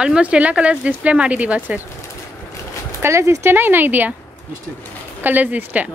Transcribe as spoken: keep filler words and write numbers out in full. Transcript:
Almost ಎಲ್ಲ colours display ಮಾಡಿದೀವಾ sir? Colours ಇಷ್ಟೇನಾ, ಇನ್ನೂ ಇದೆಯಾ? ಇಷ್ಟೇ. ಕಲರ್ಸ್ ಇಷ್ಟೇ.